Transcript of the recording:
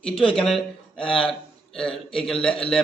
একটু এখানে।